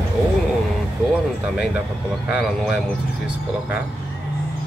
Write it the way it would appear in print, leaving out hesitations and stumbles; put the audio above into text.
Ou num torno também dá para colocar, ela não é muito difícil colocar.